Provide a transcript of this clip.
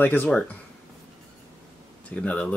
Like his work. Take another look.